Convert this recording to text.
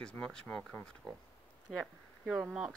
Is much more comfortable. Yep, you're on Mark's.